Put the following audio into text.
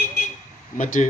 മറ്റ്.